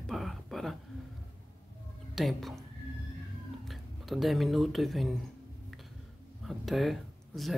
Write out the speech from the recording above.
Para o tempo. Bota 10 minutos e vem até 0.